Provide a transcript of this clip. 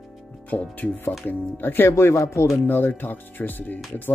Pulled two fucking... I can't believe I pulled another Toxtricity. It's